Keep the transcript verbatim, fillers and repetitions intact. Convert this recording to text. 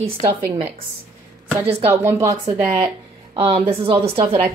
Stuffing mix. So I just got one box of that. Um, this is all the stuff that I